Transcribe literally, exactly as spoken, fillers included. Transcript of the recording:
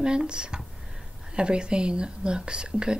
Everything looks good.